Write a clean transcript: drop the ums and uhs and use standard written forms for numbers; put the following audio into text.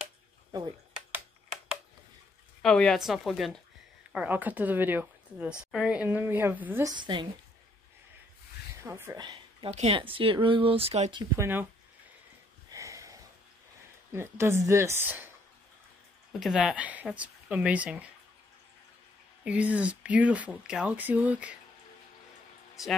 Oh, wait. Oh, yeah, it's not plugged in. Alright, I'll cut to the video to this. Alright, and then we have this thing. Y'all can't see it really well. Sky 2.0. And it does this. Look at that. That's amazing. It gives this beautiful galaxy look. It's